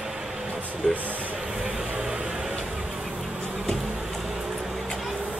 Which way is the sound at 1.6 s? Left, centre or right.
Right.